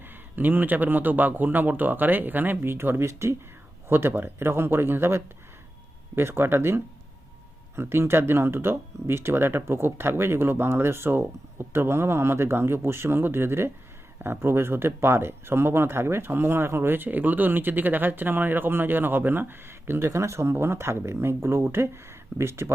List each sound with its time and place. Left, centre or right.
0.3 s speech: right